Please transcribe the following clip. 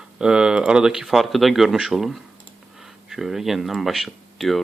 Aradaki farkı da görmüş olun. Şöyle yeniden başlat diyorum.